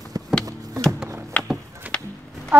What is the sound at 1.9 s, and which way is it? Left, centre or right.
Music, right.